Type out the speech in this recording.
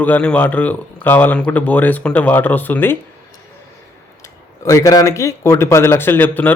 కానీ వాటర్ కావాలనుకుంటే బోర్ వేసుకుంటే వాటర్ వస్తుంది. ఎకరానికి 1,10,00,000 చెప్తున్నారు.